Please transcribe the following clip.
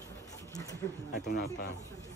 Ito na pa.